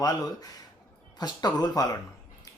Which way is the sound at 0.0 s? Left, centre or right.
Left.